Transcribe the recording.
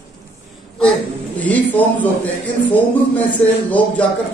यही फॉर्म्स होते हैं, इन फॉर्म्स में से लोग जाकर।